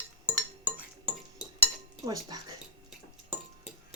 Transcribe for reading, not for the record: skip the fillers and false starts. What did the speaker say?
Ось так.